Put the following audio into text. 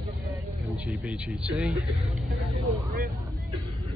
MG BGT.